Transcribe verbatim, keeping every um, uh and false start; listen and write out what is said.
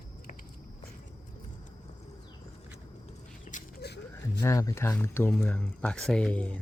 หันหน้าไปทางตัวเมืองปากเซ.